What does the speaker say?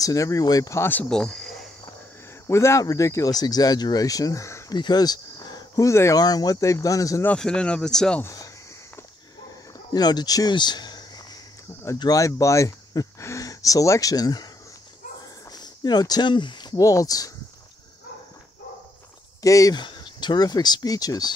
In every way possible, without ridiculous exaggeration, because who they are and what they've done is enough in and of itself. You know, to choose a drive-by selection, you know, Tim Walz gave terrific speeches.